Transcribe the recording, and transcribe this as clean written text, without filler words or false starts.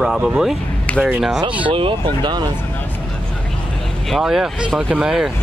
Probably. Very nice. Something blew up on Donna. Oh yeah, smoke in the air.